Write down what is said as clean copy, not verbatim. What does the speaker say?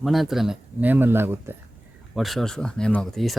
ಮನೆ ಹತ್ರನೇ ನೇಮೆಲ್ಲ ಆಗುತ್ತೆ, ವರ್ಷ ವರ್ಷ ನೇಮ ಆಗುತ್ತೆ. ಈ.